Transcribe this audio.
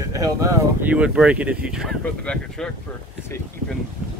Hell no. You would break it if you tried. I put it in the back of the truck for safekeeping.